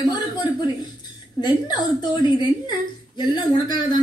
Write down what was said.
பொறு பொறு பொறு. இது என்ன ஒரு தோடு? இது என்ன? எல்லாம் உனக்காக தான்.